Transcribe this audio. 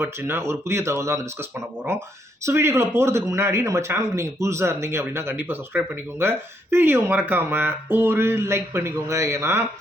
பற்றின ஒரு புதிய தகவல் தான் வந்து டிஸ்கஸ் பண்ண போகிறோம். ஸோ வீடியோக்குள்ளே போகிறதுக்கு முன்னாடி நம்ம சேனலுக்கு நீங்கள் புதுசாக இருந்தீங்க அப்படின்னா கண்டிப்பாக சப்ஸ்கிரைப் பண்ணிக்கோங்க. வீடியோ மறக்காமல் ஒரு லைக் பண்ணிக்கோங்க. ஏன்னா